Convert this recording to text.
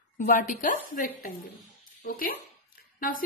Vertical rectangle. Okay. Now see.